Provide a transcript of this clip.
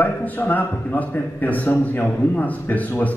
Vai funcionar, porque nós pensamos em algumas pessoas.